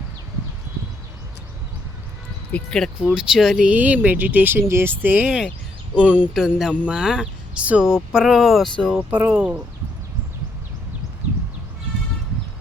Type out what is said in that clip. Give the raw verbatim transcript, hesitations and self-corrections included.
ఇక్కడ కూర్చొని మెడిటేషన్ చేస్తే ఉంటుందమ్మా, సూపరు సూపరు.